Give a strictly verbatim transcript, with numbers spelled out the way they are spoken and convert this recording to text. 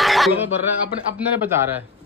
थोड़ा सा भर रहा है, अपने अपने लिए बचा रहा है।